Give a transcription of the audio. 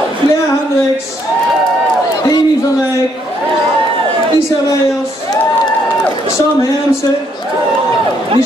Claire Hendricks, Demi van Wijk, Isa Weijers, Sam Hermsen.